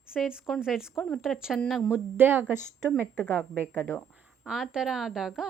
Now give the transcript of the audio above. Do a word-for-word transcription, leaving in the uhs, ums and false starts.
ಸೇರಿಸ್ಕೊಂಡು ಸೇರಿಸ್ಕೊಂಡು ಒಂಥರ ಚೆನ್ನಾಗಿ ಮುದ್ದೆ ಆಗೋಷ್ಟು ಮೆತ್ತಗಾಗಬೇಕದು. ಆ ಥರ ಆದಾಗ.